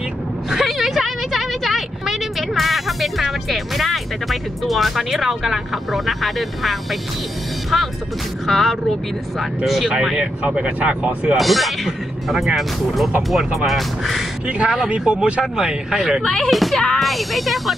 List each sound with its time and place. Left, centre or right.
0.5 s a sound: centre
7.7 s speech: centre
10.4 s speech: centre
11.3 s speech: centre
14.7 s speech: centre
16.3 s speech: centre